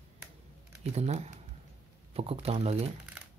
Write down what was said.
ಇದನ್ನು ಪಕ್ಕಕ್ಕೆ ತೊಗೊಂಡೋಗಿ.